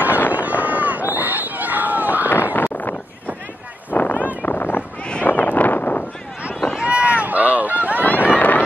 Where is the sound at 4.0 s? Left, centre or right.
Left.